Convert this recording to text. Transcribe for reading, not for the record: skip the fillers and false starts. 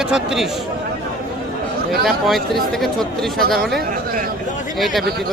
36, এটা 35 থেকে 36 হাজার হলে এইটা বিক্রি।